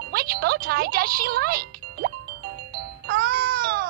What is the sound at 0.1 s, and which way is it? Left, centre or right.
Speech, right.